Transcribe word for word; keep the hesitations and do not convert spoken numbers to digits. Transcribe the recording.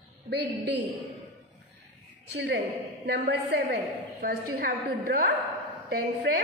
Bit D. Children, number seven. First you have to draw ten from.